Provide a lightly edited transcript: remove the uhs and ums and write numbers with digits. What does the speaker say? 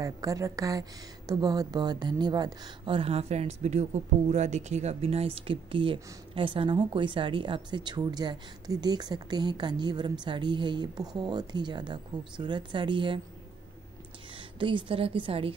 कर रखा है तो बहुत बहुत धन्यवाद। और हाँ फ्रेंड्स, वीडियो को पूरा दिखेगा बिना स्किप किए, ऐसा ना हो कोई साड़ी आपसे छूट जाए। तो ये देख सकते हैं कांजीवरम साड़ी है, ये बहुत ही ज़्यादा खूबसूरत साड़ी है। तो इस तरह की साड़ी।